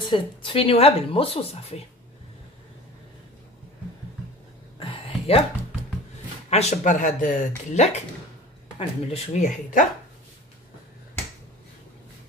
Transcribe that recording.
تفينيوها بالموس وصافي. هيا غنشبر هاد الدلاك، غنعمل شوية حيته.